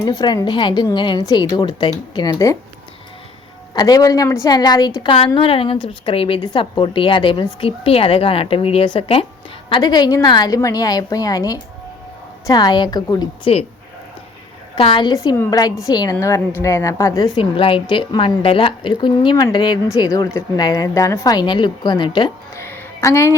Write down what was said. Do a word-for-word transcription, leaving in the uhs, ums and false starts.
Front hand ഇങ്ങനെയാണ് ചെയ്ത് കൊടുത്തിരിക്കുന്നത്. അതേപോലെ നമ്മുടെ ചാനൽ ആദ്യമായിട്ട് കാണുന്നവരാണെങ്കിൽ സബ്സ്ക്രൈബ് ചെയ്ത് സപ്പോർട്ട് ചെയ്യുക. അതേപോലെ സ്കിപ്പ് ചെയ്യാതെ കാണാട്ടോ വീഡിയോസൊക്കെ. അത് കഴിഞ്ഞ് നാല് മണിയായപ്പോൾ ഞാൻ ചായയൊക്കെ കുടിച്ച് കാലിൽ സിമ്പിളായിട്ട് ചെയ്യണമെന്ന് പറഞ്ഞിട്ടുണ്ടായിരുന്നു. അപ്പോൾ അത് സിമ്പിളായിട്ട് മണ്ഡല, ഒരു കുഞ്ഞി മണ്ഡലയായിരുന്നു ചെയ്ത് കൊടുത്തിട്ടുണ്ടായിരുന്നത്. ഇതാണ് ഫൈനൽ ലുക്ക് വന്നിട്ട്. അങ്ങനെ.